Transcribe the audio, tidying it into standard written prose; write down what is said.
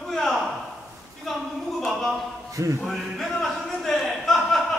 여보야, 이거 한번 먹어봐봐. 얼마나 맛있는데.